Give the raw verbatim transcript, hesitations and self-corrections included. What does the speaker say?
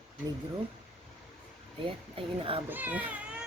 Negro. Ayan, ay inaabot niya.